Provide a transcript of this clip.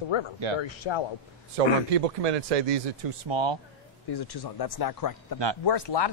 The river, very shallow. So when people come in and say these are too small? These are too small. That's not correct. The worst, a lot of